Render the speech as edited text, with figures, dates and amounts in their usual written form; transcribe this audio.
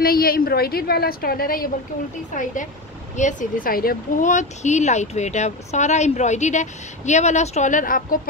ये एम्ब्रॉयडर्ड वाला स्टॉलर है, ये बल्कि उल्टी साइड है, ये सीधी साइड है, बहुत ही लाइट वेट है, सारा एम्ब्रॉयडर्ड है। ये वाला स्टॉलर आपको।